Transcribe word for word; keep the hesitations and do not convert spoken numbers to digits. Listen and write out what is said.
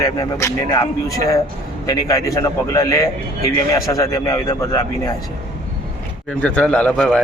સાહેબને અમે બંનેને આપ્યું છે. તેની કાયદેસરના પગલાં લે એવી અમે આશા સાથે અમે આવેદનપત્ર આપીને આવ્યા છે. એમ છે લાલાભાઈ.